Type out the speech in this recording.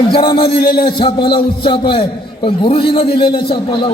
शंकरांना दिलेल्या शापाला उत्साप आहे, पण गुरुजींना दिलेल्या शापाला.